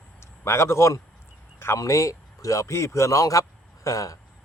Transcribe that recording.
มาครับทุกคน คำนี้เผื่อพี่เผื่อน้องครับ